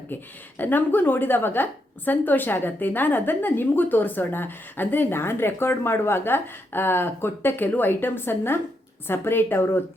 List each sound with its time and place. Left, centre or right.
0.6 s a woman's voice: left